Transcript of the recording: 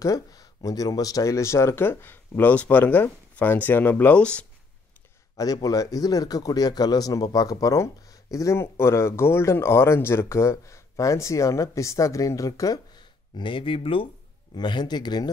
முந்தி ரொம்ப ஸ்டைலிஷாக இருக்குது. ப்ளவுஸ் பாருங்கள், ஃபேன்சியான ப்ளவுஸ். அதே போல் இதில் இருக்கக்கூடிய கலர்ஸ் நம்ம பார்க்க போகிறோம். இதுலேயும் ஒரு கோல்டன் ஆரஞ்சு இருக்குது, ஃபேன்சியான பிஸ்தா க்ரீன் இருக்குது, navy blue, mehndi green.